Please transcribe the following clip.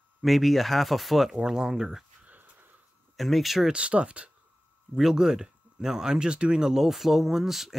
Maybe a half a foot or longer. And make sure it's stuffed real good. Now, I'm just doing a low flow ones.